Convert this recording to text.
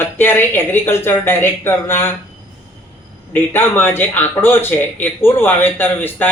અત્યારે એગ્રીકલ્ચર ડાયરેક્ટરના ડેટામાં જે આંકડો છે એ કુલ વાવેતર વિસ્તાર.